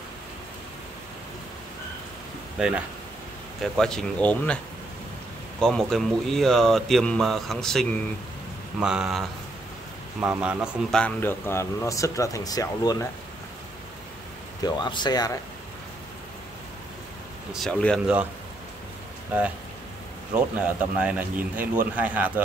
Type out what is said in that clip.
Đây này, cái quá trình ốm này, có một cái mũi tiêm kháng sinh mà nó không tan được, nó sứt ra thành sẹo luôn đấy, kiểu áp xe đấy, sẹo liền rồi. Đây, rốt này ở tầm này là nhìn thấy luôn hai hạt rồi.